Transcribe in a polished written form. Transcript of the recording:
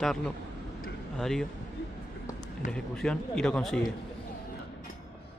A Darío en la ejecución y lo consigue.